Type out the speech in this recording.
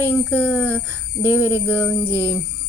ಎಂಕ್ ದೇವೆರೆಗ್ ಒಂಜಿ.